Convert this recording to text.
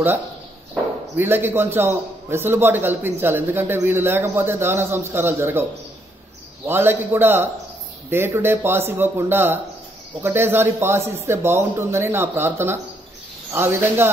కూడా వీళ్ళకి కొంచెం వెసులుబాటు కల్పించాలి. ఎందుకంటే వీళ్ళు లేకపోతే దహన సంస్కారాలు జరగవు. వాళ్ళకి కూడా day to day pass ఇవ్వకుండా ఒకటేసారి పాస్ ఇస్తే బాగుంటుందని నా ప్రార్థన. ఆ విధంగా.